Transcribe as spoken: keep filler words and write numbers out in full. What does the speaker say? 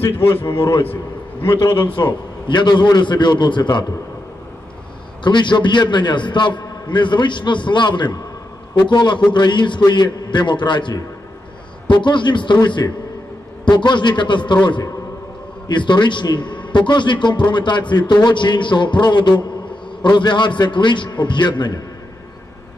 Тридцять восьмому році Дмитро Донцов. Я дозволю собі одну цитату. Клич об'єднання став незвично славним у колах української демократії. По кожнім струсі, по кожній катастрофі історичній, по кожній компрометації того чи іншого проводу розлягався клич об'єднання.